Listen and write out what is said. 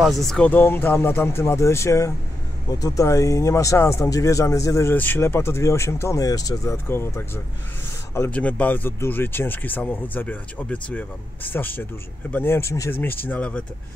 Ze Skodą, tam na tamtym adresie, bo tutaj nie ma szans, tam gdzie wjeżdżam jest nie dość, że jest ślepa, to 2,8 tony jeszcze dodatkowo, także. Ale będziemy bardzo duży i ciężki samochód zabierać, obiecuję wam. Strasznie duży. Chyba nie wiem, czy mi się zmieści na lawetę.